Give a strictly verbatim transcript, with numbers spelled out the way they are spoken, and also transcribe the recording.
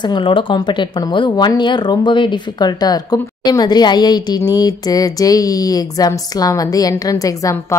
பசங்களோட காம்படேட் பண்ணும்போது one year ரொம்பவே டிஃபிகல்ட்டாக இருக்கும். அதே மாதிரி ஐஐடி, நீட்டு, ஜேஇஇ எக்ஸாம்ஸ்லாம் வந்து என்ட்ரன்ஸ் எக்ஸாம்.